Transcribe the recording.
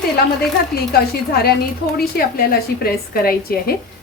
तेलामध्ये घातली का अशी झाऱ्यानी थोडीशी आपल्याला अशी प्रेस करायची आहे.